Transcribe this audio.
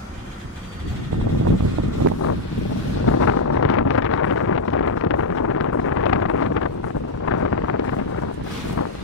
(no speech)